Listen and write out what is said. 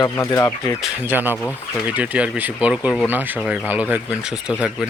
আপনাদের আপডেট জানাবো। তো ভিডিওটি আর বেশি বড় করব না। সবাই ভালো থাকবেন, সুস্থ থাকবেন।